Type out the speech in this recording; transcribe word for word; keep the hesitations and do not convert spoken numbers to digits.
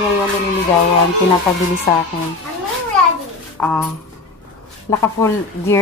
Niya yan nililigawan, pinapabili sa akin. I'm ready. Ah. Naka full gear.